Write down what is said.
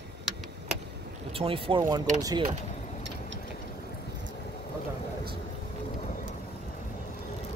The 24 one goes here. Hold on, guys.